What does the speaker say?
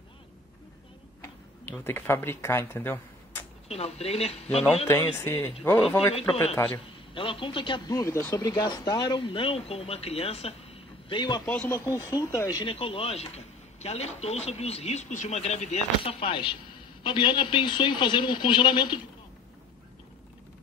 Eu vou ter que fabricar, entendeu? E eu não tenho esse... Eu vou ver com o proprietário. Ela conta que a dúvida sobre gastar ou não com uma criança veio após uma consulta ginecológica que alertou sobre os riscos de uma gravidez nessa faixa. Fabiana pensou em fazer um congelamento de